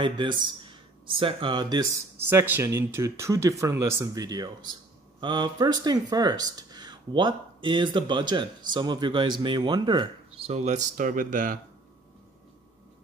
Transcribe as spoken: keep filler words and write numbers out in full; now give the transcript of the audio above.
This se- uh, this section into two different lesson videos. Uh, first thing first, what is the budget? Some of you guys may wonder. So let's start with that.